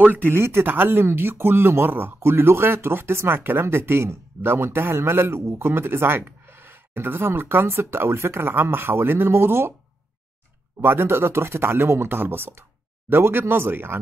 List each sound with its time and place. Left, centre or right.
0.0 s a man's voice: right
10.8 s speech: right